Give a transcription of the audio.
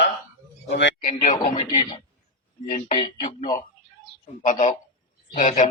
তবে কেন্দ্রীয় কমিটির বিএনপির যুগ্ম সম্পাদক সৈয়দ।